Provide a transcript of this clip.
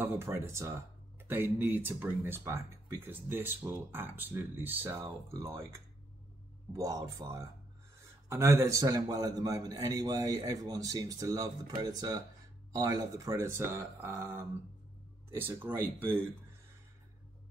A Predator. They need to bring this back because this will absolutely sell like wildfire. I know they're selling well at the moment anyway. Everyone seems to love the Predator. I love the Predator. It's a great boot.